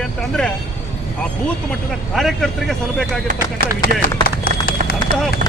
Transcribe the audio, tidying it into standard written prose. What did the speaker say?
ಅಂತಂದ್ರೆ ಆ ಬೂತ್ ಮಟ್ಟದ ಕಾರ್ಯಕರ್ತರಿಗೆ ಸಲ್ಲಬೇಕಾಗಿರ್ತಕ್ಕಂಥ ವಿಜಯ ಇದು. ಅಂತಹ.